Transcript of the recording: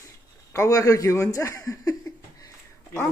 कौवाको घिउ हुन्छ।